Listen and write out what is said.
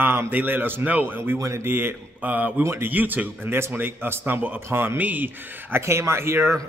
They let us know, and we went and did, we went to YouTube, and that's when they stumbled upon me. I came out here.